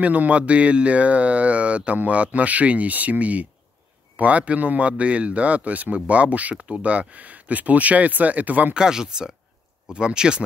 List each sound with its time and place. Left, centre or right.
0.0 s speech: right
8.7 s speech: centre